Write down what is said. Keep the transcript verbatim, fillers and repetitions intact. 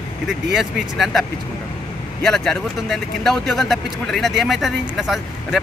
ఇది డిఎస్పీ ఇచ్చిందని తప్పించుకుంటాడు. ఇలా జరుగుతుంది అంటే కింద ఉద్యోగాలు తప్పించుకుంటారు. ఈయనది ఏమవుతుంది? ఈయన రేపు.